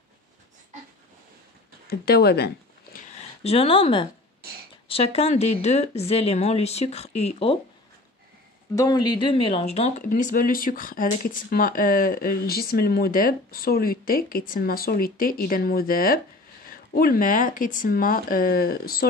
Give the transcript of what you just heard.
الذوبان. Je nomme chacun des deux éléments, le sucre et eau, dans les deux mélanges. Donc بالنسبة le sucre هذا كيتسمى الجسم المذاب soluté، كيتسمى soluté إذا مذاب، والماء كيتسمى.